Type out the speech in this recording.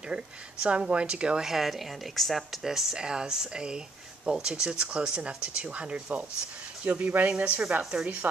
So I'm going to go ahead and accept this as a voltage that's close enough to 200 volts. You'll be running this for about 35